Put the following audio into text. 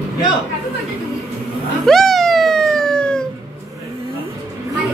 Woo!